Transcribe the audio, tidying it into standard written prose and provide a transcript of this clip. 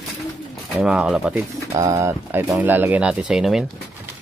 Ay mga kalapatids, at ito ang ilalagay natin sa inumin.